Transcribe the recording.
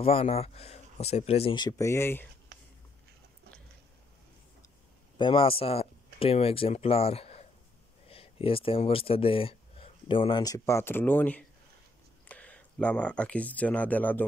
Havana, o să-i prezint și pe ei. Pe masa, primul exemplar este în vârstă de 1 an și 4 luni. L-am achiziționat de la